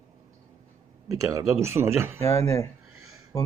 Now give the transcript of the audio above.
Bir kenarda dursun hocam. Yani.